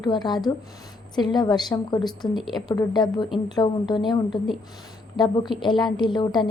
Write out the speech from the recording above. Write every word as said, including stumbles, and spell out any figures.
రాదు. సిరుల వర్షం కురుస్తుంది. ఎప్పుడు డబ్బు ఇంట్లో ఉంటూనే ఉంటుంది. డబ్బుకి ఎలాంటి లోటు.